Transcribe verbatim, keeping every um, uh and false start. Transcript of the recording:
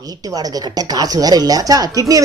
வீட்டு வாடகை கட்ட காசு வேற இல்ல. மச்சான், கிட்னி.